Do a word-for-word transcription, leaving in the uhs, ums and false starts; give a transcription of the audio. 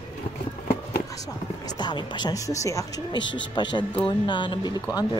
Kaso, mas dami pa siyang shoes eh. Actually, may shoes pa siya doon na nabili ko under.